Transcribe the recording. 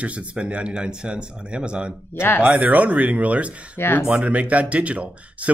Would spend 99 cents on Amazon to buy their own reading rulers. Yes. We wanted to make that digital. So